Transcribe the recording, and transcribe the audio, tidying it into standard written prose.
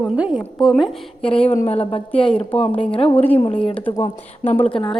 வந்து எப்போவுமே இறைவன் மேலே பக்தியாக இருப்போம் அப்படிங்கிற உறுதிமொழி எடுத்துக்குவோம். நம்மளுக்கு நிறைய.